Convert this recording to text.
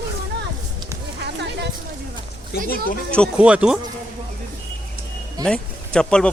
ચોખ્ખું હતું નહીં ચપ્પલ.